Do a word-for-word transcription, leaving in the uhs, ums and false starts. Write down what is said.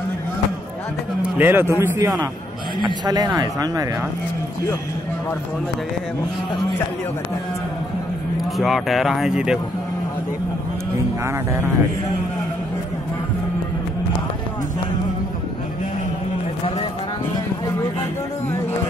ले लो तुम, इसलिए ना अच्छा लेना है, समझ में रहे यार। और फोन में जगह है वो चल लियो। क्या ठहरा है जी, देखो गाना ठहरा है।